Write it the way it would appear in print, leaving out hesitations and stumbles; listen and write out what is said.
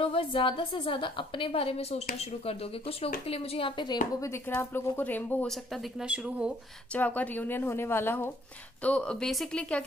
ज़्यादा से ज़्यादा अपने बारे में सोचना शुरू कर दोगे। कुछ लोगों के लिए मुझे यहाँ पे रेनबो भी दिख रहा है, आप लोगों को रेनबो हो सकता है दिखना शुरू हो जब आपका रियूनियन होने वाला हो। तो बेसिकली क्या